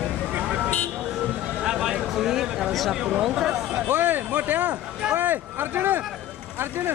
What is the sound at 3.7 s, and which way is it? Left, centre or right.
Speech, right.